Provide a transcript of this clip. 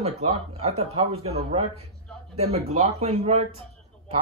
I thought Power was gonna wreck. Then McLaughlin wrecked.